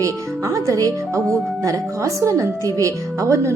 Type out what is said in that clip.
ಆದರೆ ಅವು ನರಕಾಸುರನಂತಿವೆ. ಅವನ್ನು.